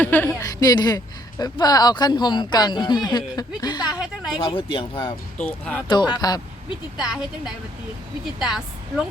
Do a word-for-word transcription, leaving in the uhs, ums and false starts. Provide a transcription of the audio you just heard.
นี่เด้ป้าเอาขั้นห่มกัง วิจิตาเฮ็ดจังได ภาพเพื่อเตียงภาพ โต๊ะภาพ โต๊ะพับ วิจิตาเฮ็ดจังไดบัดนี้วิจิตาลง